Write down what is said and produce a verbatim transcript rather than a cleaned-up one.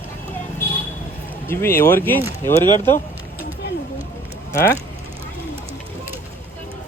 ఇవి ఎవరికి ఎవరు కడతావు? ఆ?